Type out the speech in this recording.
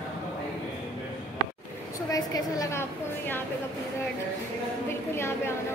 So guys, कैसा लगा आपको यहाँ पे का पिज़्ज़ा हट? बिल्कुल यहाँ पे आना।